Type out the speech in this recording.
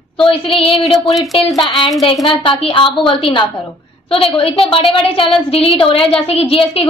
तो इसलिए ये वीडियो पूरी till the end देखना ताकि आप वो गलती ना करो। तो देखो, इतने बड़े बड़े चैनल्स डिलीट हो रहे हैं, जैसे कि जीएसके।